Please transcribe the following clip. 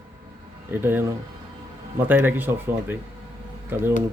এটা যেন মাথায় রাখি সবসময়তেই, তাদের।